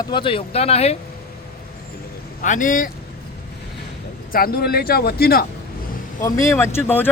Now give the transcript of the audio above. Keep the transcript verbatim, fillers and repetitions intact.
महत्त्वाचं योगदान आहे आणि चांदूर रेल्वेच्या वतीनं व मी वंचित बहुजन.